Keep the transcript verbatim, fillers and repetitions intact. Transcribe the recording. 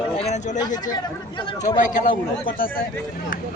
এখানে চলে এসেছে, সবাই খেলা উপভোগ করতেছে।